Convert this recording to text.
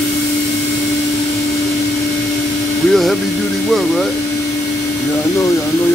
Real heavy duty work, right? Yeah, I know.